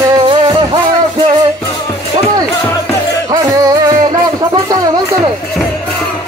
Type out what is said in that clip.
হরে হরে নাম সব বলতে হবে, বলতে হবে।